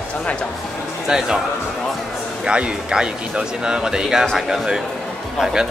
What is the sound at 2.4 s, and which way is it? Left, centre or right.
Speech, centre.